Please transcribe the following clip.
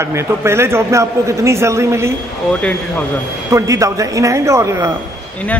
में। तो पहले जॉब में आपको कितनी सैलरी milli? और 20,000। 20,000 in hand और? इन।